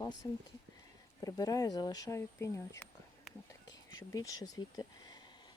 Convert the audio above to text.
Пасинки прибираю, залишаю пеньочок. Отакий, щоб більше звідти.